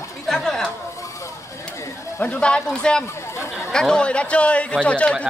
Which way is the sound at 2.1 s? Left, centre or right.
Centre.